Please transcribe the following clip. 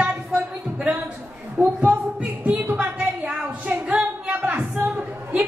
Foi muito grande. O povo pedindo material, chegando, me abraçando e